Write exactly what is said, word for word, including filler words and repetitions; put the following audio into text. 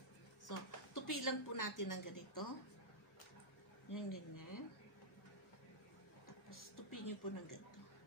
So, tupi lang po natin ng ganito. Yan, ganyan. Tapos, tupi niyo po ng ganito.